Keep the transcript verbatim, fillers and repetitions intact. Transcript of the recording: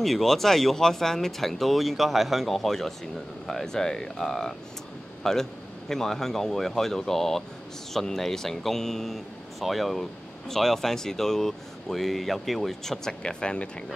如果真係要開 fan meeting，都應該喺香港開咗先啦，係即係誒係咯，希望喺香港會開到個順利成功，所有所有 fans 都會有機會出席嘅 fan meeting。